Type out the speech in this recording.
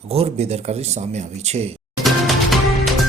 ઘોર બેદરકારી સામે આવી છે.